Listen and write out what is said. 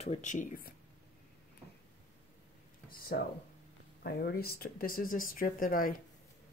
To achieve. So I already, this is a strip that I